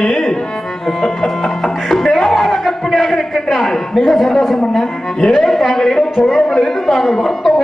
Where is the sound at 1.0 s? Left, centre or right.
Centre.